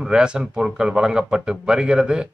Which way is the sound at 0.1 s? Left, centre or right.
Centre.